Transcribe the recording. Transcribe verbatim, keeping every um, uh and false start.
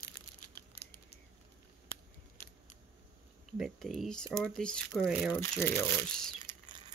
But these are the square drills.